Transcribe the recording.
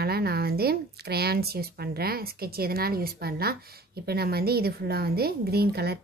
நான் வந்து crayons use பண்ணுறேன். ஸ்கெட்ச் எதனாலும் யூஸ் பண்ணலாம். இப்போ நம்ம வந்து இது ஃபுல்லாக வந்து க்ரீன் கலர்.